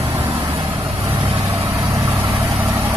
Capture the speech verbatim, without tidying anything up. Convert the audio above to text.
(no speech)